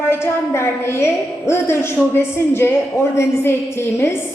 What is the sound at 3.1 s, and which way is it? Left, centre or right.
Speech, left.